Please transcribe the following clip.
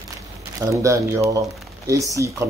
And then your AC